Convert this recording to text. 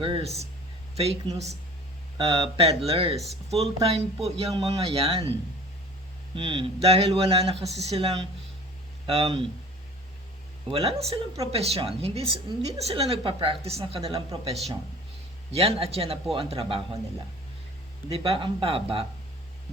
Fake news peddlers. Full-time po yung mga yan. Dahil wala na silang profesyon. Hindi na sila nagpa-practice ng kanilang profesyon. Yan at yan na po ang trabaho nila. 'Di ba ang baba?